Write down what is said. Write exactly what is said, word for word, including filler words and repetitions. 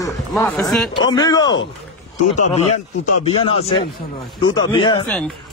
Amigo, tú estás bien, tú estás bien, hace. Tú estás bien.